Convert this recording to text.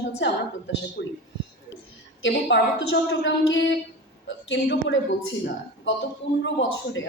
হচ্ছে আমরা প্রত্যাশা করি। কেবল পার্বত্য চট্টগ্রামকে কেন্দ্র করে বলছি না, গত 15 বছরে।